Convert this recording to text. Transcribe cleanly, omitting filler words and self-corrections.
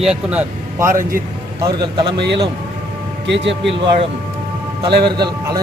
இயக்குனர் பாரஞ்சித் அவர்கள் தலைமையிலும் கேஜிஎஃப்பில் வாழும் தலைவர்கள்.